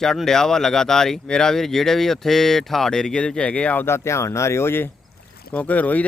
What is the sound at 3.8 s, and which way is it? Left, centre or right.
Speech, left.